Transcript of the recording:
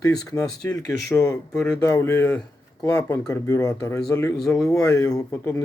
Тиск настільки, що передавлює клапан карбюратора і заливає його, потім.